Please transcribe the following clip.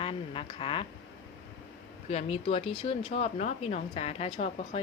นะคะ เผื่อมีตัวที่ชื่นชอบเนาะพี่น้องจ๋าถ้าชอบก็ค่อย